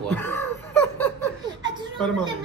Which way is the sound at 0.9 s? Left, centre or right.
Centre.